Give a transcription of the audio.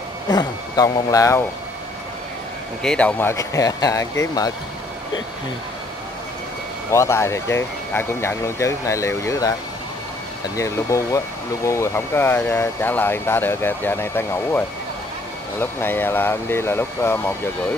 Con mông lao ký đầu mực, ký mực. Bó tay thiệt chứ, ai cũng nhận luôn chứ, này liều dữ ta. Hình như Lubu á, Lubu không có trả lời người ta được rồi, giờ này ta ngủ rồi. Lúc này là anh đi là lúc 1 giờ rưỡi.